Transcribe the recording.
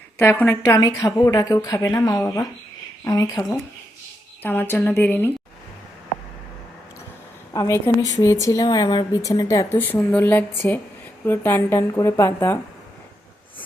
তো এখন একটু আমি খাবো, ওরা কেউ খাবে না, মা বাবা, আমি খাবো। তো আমার জন্য বেরিয়ে। আমি এখানে শুয়েছিলাম আর আমার বিছানাটা এত সুন্দর লাগছে, পুরো টান টান করে পাতা।